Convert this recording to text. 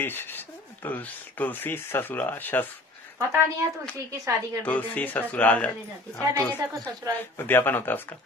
तुलसी ससुराल, पता नहीं है तुलसी की शादी कर तुलसी ससुराल जाती है। 6 महीने तक ससुराल उद्यापन होता है उसका।